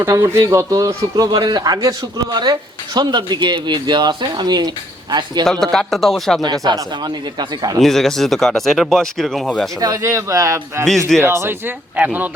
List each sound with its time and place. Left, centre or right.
0.4 s a man's voice: right
5.5 s speech: centre
6.4 s a man's voice: right
7.8 s speech: centre
9.8 s speech: right